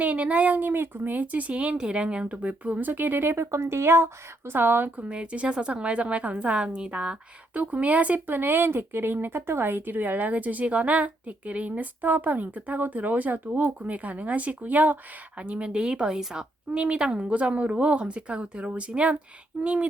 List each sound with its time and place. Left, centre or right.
0.0 s a woman's voice: right
5.0 s a woman's voice: centre